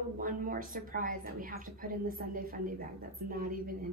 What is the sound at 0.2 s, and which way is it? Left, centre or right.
A woman's voice, right.